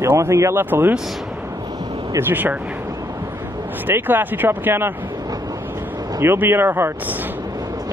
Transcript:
The only thing you got left to lose is your shirt. Stay classy, Tropicana. You'll be in our hearts.